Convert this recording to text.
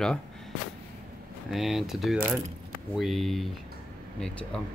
And to do that, we need to